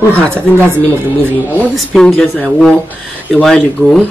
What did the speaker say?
Heart, I think that's the name of the movie. I wore this pink dress I wore a while ago.